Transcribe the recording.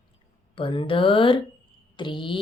15, 30.